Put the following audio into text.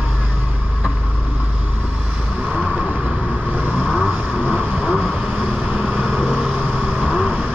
(no speech)